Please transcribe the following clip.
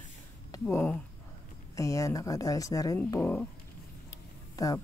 Ito po. Ayan, nakatiles na rin po. Tapos,